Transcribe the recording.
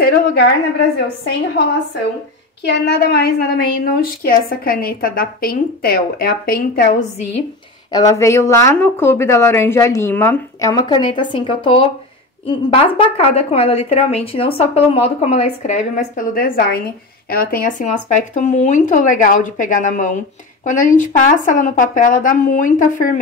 Terceiro lugar, né, Brasil? Sem enrolação, que é nada mais, nada menos que essa caneta da Pentel. É a Pentel Z. Ela veio lá no Clube da Laranja Lima. É uma caneta, assim, que eu tô embasbacada com ela, literalmente. Não só pelo modo como ela escreve, mas pelo design. Ela tem, assim, um aspecto muito legal de pegar na mão. Quando a gente passa ela no papel, ela dá muita firmeza.